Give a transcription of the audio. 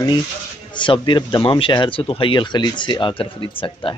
Saudi अरब दमाम शहर से तो हई अल खलीज से आकर ख़रीद सकता है।